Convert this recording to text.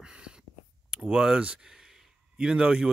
was, even though he